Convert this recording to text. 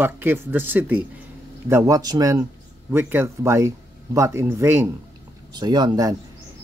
Keep the city. The watchman waketh by but in vain. So yon then.